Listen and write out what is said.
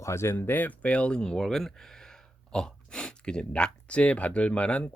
과제인데 failing work은 그지, 낙제 받을 만한.